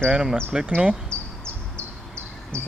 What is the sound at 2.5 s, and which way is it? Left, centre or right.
Cricket, left.